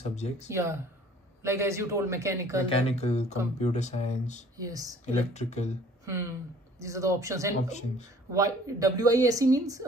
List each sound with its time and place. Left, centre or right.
0.1 s speech: left
0.5 s speech: centre
2.7 s speech: centre
4.6 s speech: centre
5.0 s speech: left
6.8 s speech: centre